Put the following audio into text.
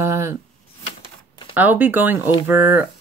I'll be going over